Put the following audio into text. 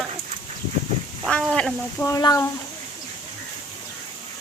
வாங்க நம்ம போகலாம்.